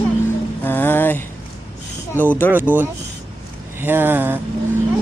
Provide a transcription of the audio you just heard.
Ay. Loader doon. Yeah.